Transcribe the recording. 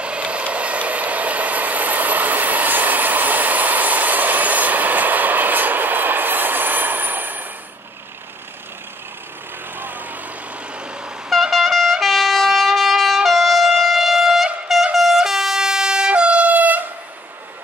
(no speech)